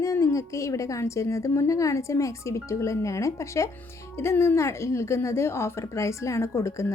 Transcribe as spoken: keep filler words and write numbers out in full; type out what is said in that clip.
ഞാൻ നിങ്ങൾക്ക് ഇവിടെ കാണിച്ചു തരുന്നത് മുന്നേ കാണിച്ച മാക്സി ബിറ്റുകൾ തന്നെയാണ്. പക്ഷേ ഇതൊന്ന് നൽകുന്നത് ഓഫർ പ്രൈസിലാണ് കൊടുക്കുന്നത്.